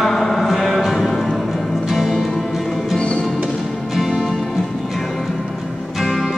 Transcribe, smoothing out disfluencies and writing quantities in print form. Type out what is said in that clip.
(no speech)